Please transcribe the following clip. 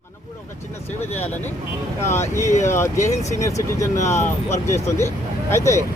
మనం కూడా ఒక చిన్న సేవ చేయాలని ఈ జై హింద్ senior citizen work చేస్తుంది. అయితే.